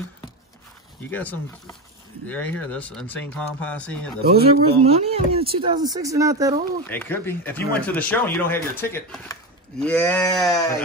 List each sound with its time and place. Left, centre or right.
1.1 s speech: centre
4.6 s speech: right
6.9 s speech: centre